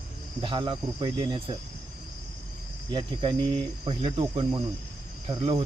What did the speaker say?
10 लाख रुपये देण्याचं या ठिकाणी पहिलं टोकन म्हणून ठरलं होतं.